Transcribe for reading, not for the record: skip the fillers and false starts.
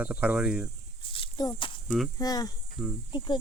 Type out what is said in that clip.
आता फार भारी. तू. हम्म? हा. हम्म. तिकडे.